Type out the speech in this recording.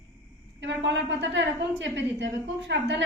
এবার কলার পাতাটা এরকম চেপে দিতে হবে, খুব সাবধানে।